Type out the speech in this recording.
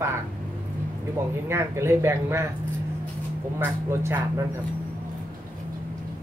ฝาก อยู่หม่องเฮ็ดงานก็เลยแบ่งมา ผมมักรสชาติมันครับ